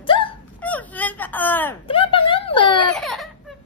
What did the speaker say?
Kenapa ngambek?